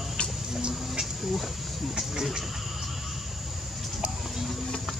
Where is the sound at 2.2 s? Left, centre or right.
Centre.